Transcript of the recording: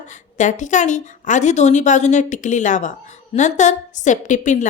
त्या ठिकाणी आधी दोन्ही बाजूने टिकली लावा, नंतर सेफ्टी पिन.